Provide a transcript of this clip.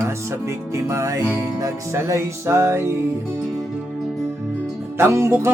Sa biktima'y nagsalaysay. Tambo.